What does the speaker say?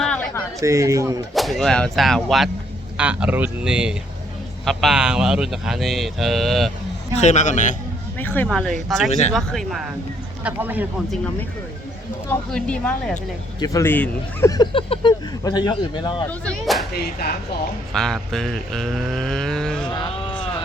มากเลยค่ะ จริง ถึงแล้วจ้าวัดอรุณนี่ พระปรางวัดอรุณนะคะนี่เธอ เคยมาก่อนไหม ไม่เคยมาเลย ตอนแรก จริงไหมเนี่ย คิดว่าเคยมา แต่พอมาเห็นของจริงแล้วไม่เคย รองพื้นดีมากเลยอะพี่เล็ก กิฟฟารีน ว่าใช้ยี่ห้ออื่นไม่รอด รู้สึก 4 3 2 ฟาเตอร์เออ